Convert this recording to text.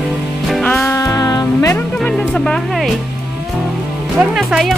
Meron ka man dun sa bahay. Huwag na, sayang.